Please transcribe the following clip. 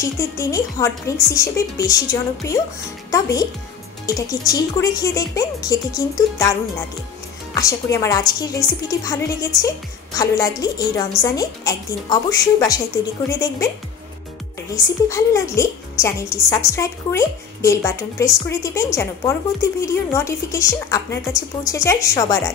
শীতের দিনে hot drinks হিসেবে বেশি জনপ্রিয়, তবে এটাকে চিল করে খেয়ে দেখবেন, খেতে কিন্তু দারুণ লাগে। আশা করি আমার আজকের রেসিপিটি ভালো লেগেছে। ভালো লাগলে এই রমজানে একদিন অবশ্যই বাসায় তৈরি করে দেখবেন। রেসিপি ভালো লাগলে চ্যানেলটি সাবস্ক্রাইব করে bell button press করে দিবেন, যেন পরবর্তী ভিডিও নোটিফিকেশন আপনার কাছে পৌঁছে যায় সবার আগে।